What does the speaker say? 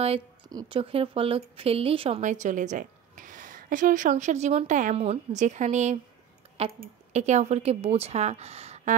চোখের পলক ফেললেই সময় চলে যায়। আসলে সংসার জীবনটা এমন যেখানে একে অপরকে বোঝা।